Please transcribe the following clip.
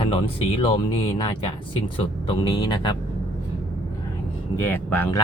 ถนนสีลมนี่น่าจะสิ้นสุดตรงนี้นะครับ แยกบาง